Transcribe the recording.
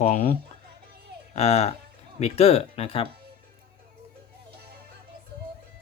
ของ เบเกอร์นะครับ